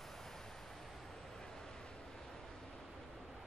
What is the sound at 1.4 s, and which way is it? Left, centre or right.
Vehicle, centre.